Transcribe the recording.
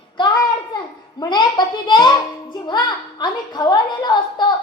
काय अडचण? म्हणे पतिदेव, जेव्हा आम्ही खवळलेलो असतो.